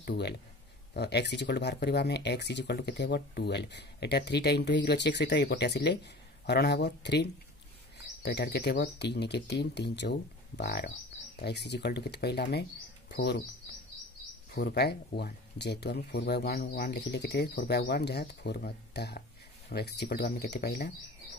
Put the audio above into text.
12। ତ x is equal to ବାହାର କରିବା ଆମେ। X is equal to କେତେ ହେବ? 12। ଏଟା 3ଟା ଇଣ୍ଟୁ ହେଇକି ଅଛି x ସହିତ, ଏପଟେ ଆସିଲେ ହରଣ ହେବ 3। ତ ଏଠାରେ କେତେ ହେବ? 3 ଏକେ 3, 3 ଚଉ 12। ତ x is equal to କେତେ ପାଇଲା ଆମେ? 4, 4 ବାଇ 1। ଯେହେତୁ ଆମେ 4 ବାଇ 1 1 ଲେଖିଲେ କେତେ? 4 ବାଇ 1 ଯାହା 4 ତାହା। X is equal to ଆମେ କେତେ ପାଇଲା?